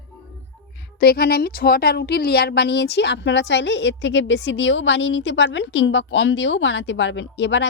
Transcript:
তো এখানে আমি 6টা রুটির লেয়ার বানিয়েছি, আপনারা চাইলে এর থেকে বেশি দিয়েও বানিয়ে নিতে পারবেন কিংবা কম দিয়েও বানাতে পারবেন। এবার।